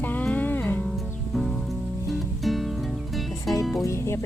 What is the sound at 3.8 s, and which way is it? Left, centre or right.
Music, left.